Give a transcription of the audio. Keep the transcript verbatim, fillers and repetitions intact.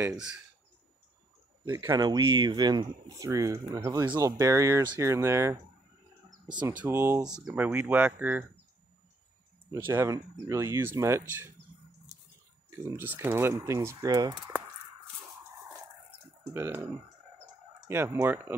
That kind of weave in through. And I have these little barriers here and there, with some tools. I got my weed whacker, which I haven't really used much because I'm just kind of letting things grow. But um, yeah, more.